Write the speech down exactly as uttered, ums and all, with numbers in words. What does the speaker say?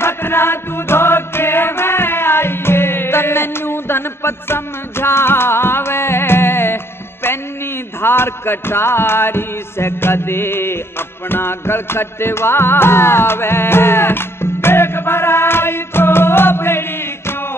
मतना तू धोखे में आइए। तन्ने न्यू धनपत समझावे, पैनी धार कटारी से कदे अपना गल कटवावे। देख भराई तो।